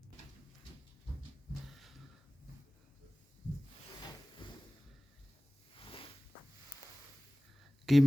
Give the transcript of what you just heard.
Qiymət.